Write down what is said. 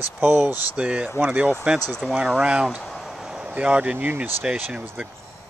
This pole's one of the old fences that went around the Ogden Union Station. It was the